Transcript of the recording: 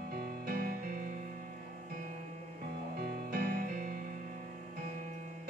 (no speech)